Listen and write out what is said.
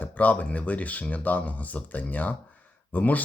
Правильне вирішення даного завдання, ви можете.